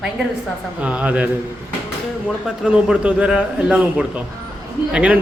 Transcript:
ഭയങ്കര വിശ്വാസമാണ്. ആ, അതെ അതെ അതെ. മോളിപ്പോൾ എത്ര നോമ്പെടുത്തോ? ഇതുവരെ എല്ലാ നോമ്പെടുത്തോ? എങ്ങനെ?